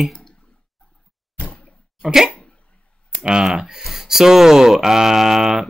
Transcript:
Okay? So,